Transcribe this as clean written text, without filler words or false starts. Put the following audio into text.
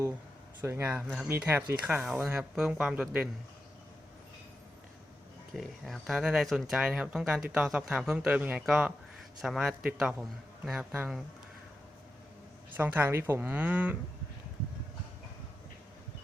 สวยงามนะครับ มีแถบสีขาวนะครับ เพิ่มความโดดเด่น โอเคนะครับ ถ้าท่านใดสนใจนะครับ ต้องการติดต่อสอบถามเพิ่มเติมยังไงก็สามารถติดต่อผมนะครับ ทาง ช่องทางที่ผม